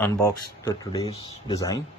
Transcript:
Unbox the today's design.